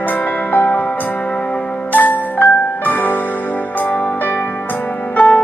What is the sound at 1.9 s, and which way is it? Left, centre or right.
Music, left.